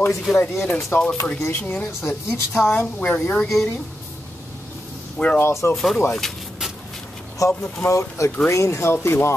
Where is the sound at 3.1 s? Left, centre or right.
Centre.